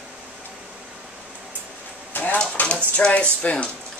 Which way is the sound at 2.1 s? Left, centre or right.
Left.